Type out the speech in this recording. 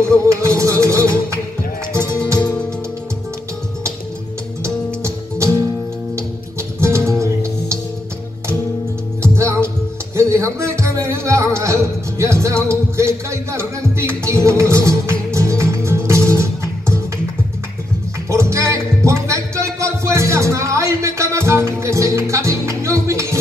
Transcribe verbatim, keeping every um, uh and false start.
Que déjame quererla y hasta que caiga rendido. Porque por dentro y por fuera, ay, me está matando ese cariño mío.